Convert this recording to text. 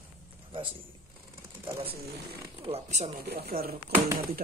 Kita kasih lapisan untuk agar koilnya tidak.